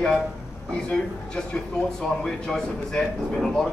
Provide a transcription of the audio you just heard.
Izu, just your thoughts on where Joseph is at. There's been a lot of